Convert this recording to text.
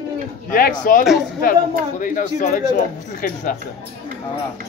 یک سوال آسان‌تر بپرس. خدا اینا سوالی که شما گفتید خیلی سخته.